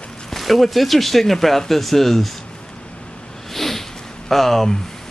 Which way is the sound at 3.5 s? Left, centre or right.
Centre.